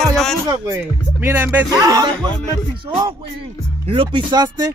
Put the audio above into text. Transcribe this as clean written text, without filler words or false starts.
Ya fuga, güey. Mira, en vez de... ¡Ah, güey, me pisó, güey. ¿Lo pisaste?